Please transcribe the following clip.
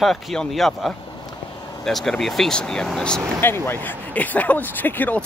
Turkey on the other. There's going to be a feast at the end of this. Anyway, if there was chicken or